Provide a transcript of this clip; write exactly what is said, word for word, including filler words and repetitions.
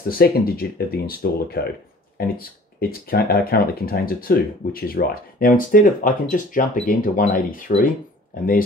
The second digit of the installer code, and it's it's uh, currently contains a two, which is right. Now, instead of, I can just jump again to one eighty-three, and there's